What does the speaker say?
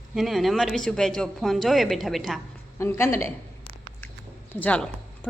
એને અને અમારે વિશુભાઈ જો ફોન જોવે બેઠા બેઠા અને કંદડે. તો ચાલો.